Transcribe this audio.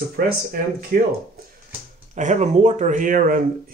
Suppress and kill. I have a mortar here, and